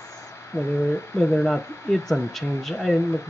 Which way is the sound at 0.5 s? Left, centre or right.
Left.